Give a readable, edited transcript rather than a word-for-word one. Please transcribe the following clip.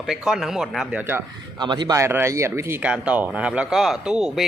Speakon ทั้งหมดนะครับ เดี๋ยวจะเอามาอธิบายรายละเอียดวิธีการต่อนะครับ แล้วก็ตู้เบ